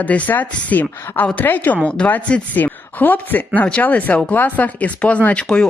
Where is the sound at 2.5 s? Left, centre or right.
Left.